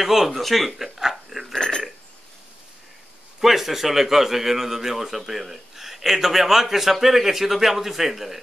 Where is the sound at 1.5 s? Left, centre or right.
Centre.